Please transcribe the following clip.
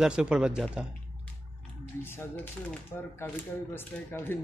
से ऊपर बच जाता है? 20,000 से ऊपर कभी कभी बचता है, कभी।